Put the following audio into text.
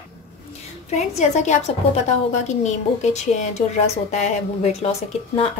Friends, जैसा कि आप सबको पता होगा कि नींबू के जो रस होता है वो वेट लॉस है कितना।